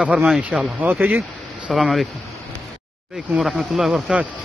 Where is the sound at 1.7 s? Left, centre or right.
Centre.